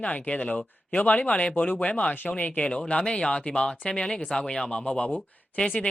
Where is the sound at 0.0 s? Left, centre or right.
Left; by 4.7 s centre.